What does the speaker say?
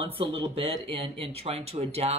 A little bit in trying to adapt.